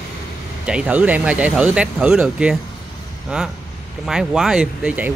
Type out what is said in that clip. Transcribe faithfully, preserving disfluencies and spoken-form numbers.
Chạy thử, đem ra chạy thử, test thử được kia. Đó, cái máy quá im, đi chạy.